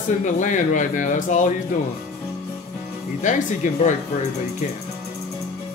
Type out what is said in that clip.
In the land right now. That's all he's doing. He thinks he can break free, but he can't.